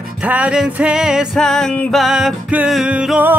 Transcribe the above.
다른 세상 밖으로.